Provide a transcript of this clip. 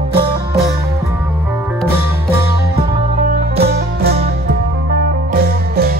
(no speech)